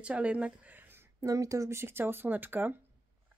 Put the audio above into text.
Ale jednak no mi to już by się chciało słoneczka.